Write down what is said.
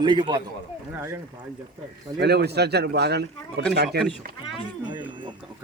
మునిగిపోతాం. మళ్ళీ స్టార్ట్ చేయండి, బాగా స్టార్ట్ చేయండి.